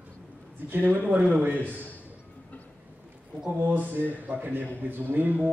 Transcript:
Zikenewe n'uwari we wese, kuko bose bakeneye kugwiza umwimbu.